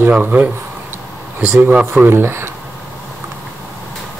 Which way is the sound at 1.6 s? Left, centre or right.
Right.